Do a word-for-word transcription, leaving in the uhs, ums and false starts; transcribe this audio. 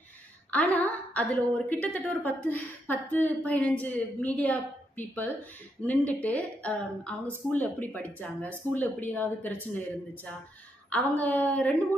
ஆனால் அதில் ஒரு கிட்டத்தட்ட ஒரு பத்து பத்து பதினஞ்சு மீடியா பீப்புள் நின்றுட்டு அவங்க ஸ்கூலில் எப்படி படித்தாங்க, ஸ்கூலில் எப்படி ஏதாவது பிரச்சனை இருந்துச்சா, அவங்க ரெண்டு மூணு.